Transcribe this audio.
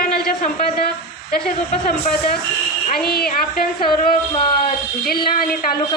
चॅनलच्या संपादक तसेच उपसंपादक आणि आपण सर्व जिल्हा आणि तालुका.